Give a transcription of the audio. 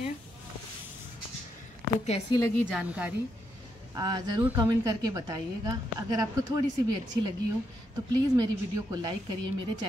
तो कैसी लगी जानकारी ज़रूर कमेंट करके बताइएगा। अगर आपको थोड़ी सी भी अच्छी लगी हो तो प्लीज़ मेरी वीडियो को लाइक करिए, मेरे चैनल।